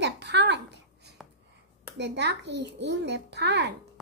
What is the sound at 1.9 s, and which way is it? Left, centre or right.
A child's voice, right.